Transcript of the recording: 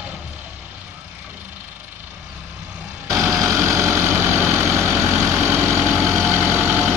(no speech)